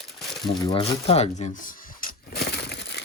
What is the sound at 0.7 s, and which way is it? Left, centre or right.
Speech, left.